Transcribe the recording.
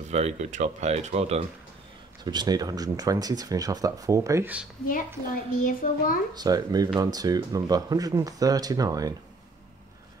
Very good job, Paige. Well done. So we just need 120 to finish off that 4-piece. Yep, like the other one. So moving on to number 139.